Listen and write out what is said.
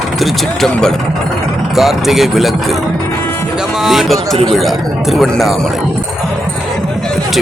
திருச்சிற்றம்பலம். கார்த்திகை விளக்கு தீபத் திருவிழா, திருவண்ணாமலை. வெற்றி.